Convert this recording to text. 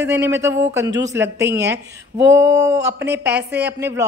देने में तो वो कंजूस लगते ही हैं, वो अपने पैसे अपने व्लॉग।